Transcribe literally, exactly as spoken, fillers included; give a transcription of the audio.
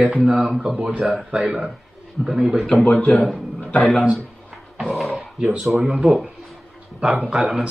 Vietnam, Cambodia, Thailand. Kanang iba yung Cambodia, Thailand. Oo. Yun. So, yun po. Bagong kaalaman.